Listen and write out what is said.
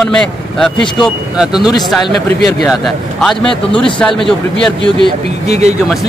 में फ़िश को तंदूरी स्टाइल में प्रिपेयर किया जाता है। आज मैं तंदूरी स्टाइल में जो प्रिपेयर की गई जो मछली।